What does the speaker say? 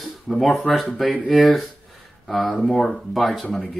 The more fresh the bait is, the more bites I'm going to get.